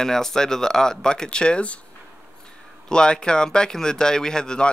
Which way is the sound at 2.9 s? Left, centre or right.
Centre.